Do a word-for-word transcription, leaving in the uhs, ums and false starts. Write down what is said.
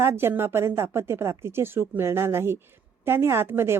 सात जन्मापर्यंत अपत्यप्राप्तीचे सुख मिळणार नाही. त्यांनी आत्मदेव.